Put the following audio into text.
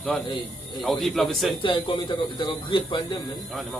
Done. Hey, hey, how people have to say. When the time come, it a go great pan dem, man. Man, dem a